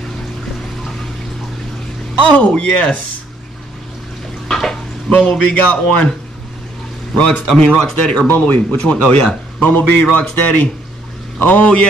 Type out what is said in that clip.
Oh, yes. Bumblebee got one. Rocksteady or Bumblebee. Which one? Oh, yeah. Bumblebee, Rocksteady. Oh, yeah.